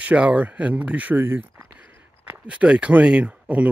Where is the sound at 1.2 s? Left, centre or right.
Right.